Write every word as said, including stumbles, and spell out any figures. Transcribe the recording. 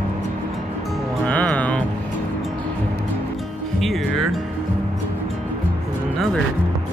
Wow. Here is another.